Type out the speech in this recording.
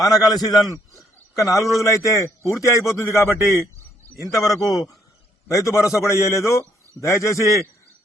వానాకాల season ఒక 4 రోజులైతే పూర్తి అయిపోతుంది కాబట్టి ఇంతవరకు రైతు భరోసా కూడా ఇవ్వలేదు. దయచేసి.